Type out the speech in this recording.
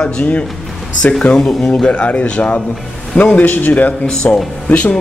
Ladinho, secando num lugar arejado. Não deixe direto no sol. Deixa no